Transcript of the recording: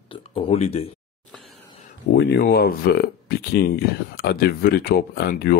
Holiday. When you have picking at the very top and you